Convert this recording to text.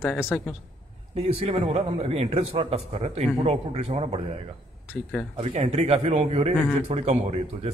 है, ऐसा क्यों? नहीं, इसीलिए मैंने बोला हम अभी एंट्रेंस थोड़ा टफ कर रहे हैं तो input output ratio हमारा बढ़ जाएगा। ठीक है। अभी क्या एंट्री काफी लोगों की हो रही है, एग्जिट थोड़ी कम हो रही है, तो जैसे।